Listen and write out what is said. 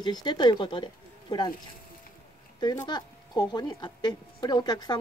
してということで、プランチャというのが候補にあって、これお客様。